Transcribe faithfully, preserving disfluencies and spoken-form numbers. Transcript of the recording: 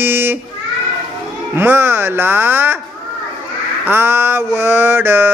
मला आवड.